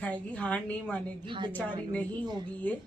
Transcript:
दिखाएगी, हार नहीं मानेगी, बेचारी नहीं होगी ये।